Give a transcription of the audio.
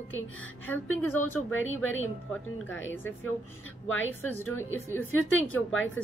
Cooking, helping is also very, very important, guys. If your wife is doing, if you think your wife is